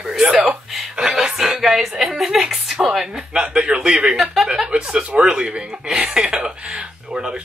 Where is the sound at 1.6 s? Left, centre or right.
Centre; by 6.3 s right.